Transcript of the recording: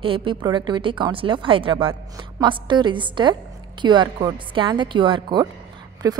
AP Productivity Council of Hyderabad. Must register QR code. Scan the QR code. Prefer.